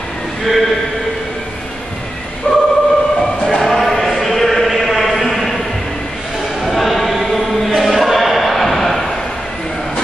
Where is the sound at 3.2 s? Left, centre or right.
Centre.